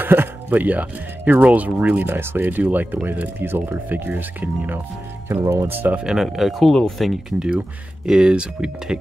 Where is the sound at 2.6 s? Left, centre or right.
Right.